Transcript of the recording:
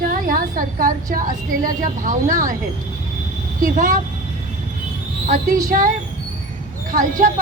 ह्या सरकारच्या असलेल्या ज्या भावना आहेत किंवा अतिशय खालच्या.